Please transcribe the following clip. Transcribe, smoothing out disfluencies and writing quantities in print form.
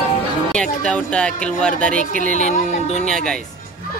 Ya, kita udah keluar dari keliling dunia guys.